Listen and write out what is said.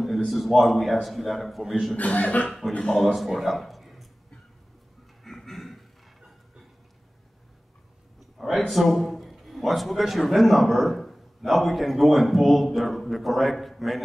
And this is why we ask you that information when you call us for help. All right, so once we got your VIN number, now we can go and pull the correct